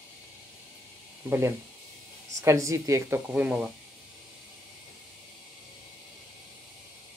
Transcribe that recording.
Блин, скользит, я их только вымыла.